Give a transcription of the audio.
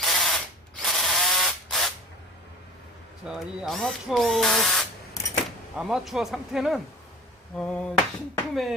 자, 이 아마추어 상태는 신품의